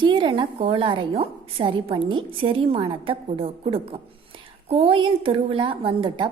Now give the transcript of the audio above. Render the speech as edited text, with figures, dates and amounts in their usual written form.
ஜீரண கோளாறையும் சரி பண்ணி செரிமானத்தை கொடுக்கும். கோயில் திருவிழா வந்துட்டா.